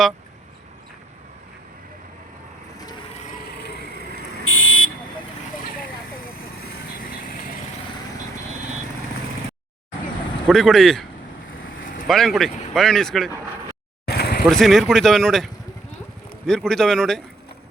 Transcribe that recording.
ಕುಡಿ ಕುಡಿ, ಬಾಳೆಹಣ್ಣು ಕುಡಿ, ಬಾಳೆಹಣ್ಣು ಇಸ್ಕೊಳ್ಳಿ. ಕೊಡಿಸಿ. ನೀರು ಕುಡಿತವೆ ನೋಡಿ, ನೀರು ಕುಡಿತವೆ ನೋಡಿ.